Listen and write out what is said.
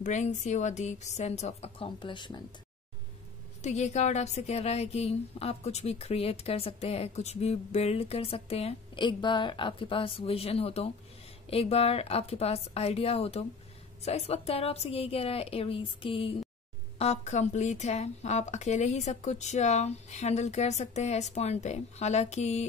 Brings you a deep sense of accomplishment. तो ये card आपसे कह रहा है कि आप कुछ भी क्रिएट कर सकते हैं, कुछ भी बिल्ड कर सकते हैं, एक बार आपके पास विजन हो तो, एक बार आपके पास आइडिया हो तो। सो इस वक्त टैरो आपसे यही कह रहा है एरीज कि आप कंप्लीट हैं, आप अकेले ही सब कुछ हैंडल कर सकते हैं इस पॉइंट पे। हालांकि।